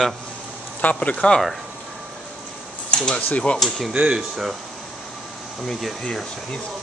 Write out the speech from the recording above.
Top of the car. So let's see what we can do. So let me get here. So he's